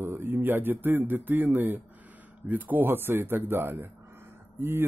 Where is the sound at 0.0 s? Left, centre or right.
Right.